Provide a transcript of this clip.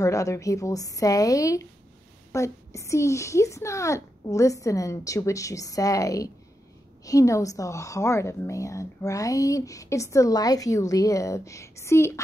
Heard other people say, but see, he's not listening to what you say. He knows the heart of man, right? It's the life you live. See,